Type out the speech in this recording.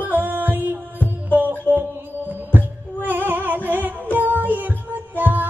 ย บอกบ่ง แหวนได้มาจา